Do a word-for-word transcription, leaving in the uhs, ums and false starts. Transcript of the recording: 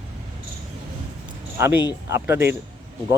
আমি আপনাদের।